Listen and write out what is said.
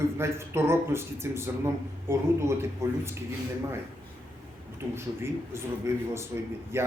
Навіть второпності цим зерном орудувати по-людськи він не має, тому що він зробив його своїм. Я.